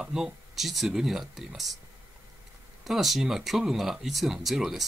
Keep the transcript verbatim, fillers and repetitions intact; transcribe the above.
の実部になっています。ただし今、虚部がいつでもゼロです。